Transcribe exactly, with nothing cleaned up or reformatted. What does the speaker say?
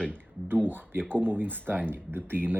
Дух, в якому він стані, дитина.